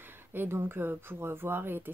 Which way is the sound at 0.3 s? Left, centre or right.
Right.